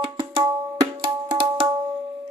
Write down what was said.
(no speech)